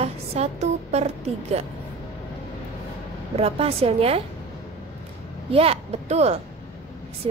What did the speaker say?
1/3. Berapa hasilnya? Ya, betul.